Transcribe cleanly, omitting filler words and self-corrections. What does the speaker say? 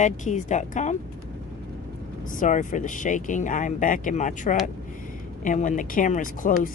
Dadkeys.com. Sorry for the shaking. I'm back in my truck, and when the camera's close,